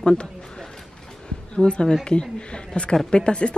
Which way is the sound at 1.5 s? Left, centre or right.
Left.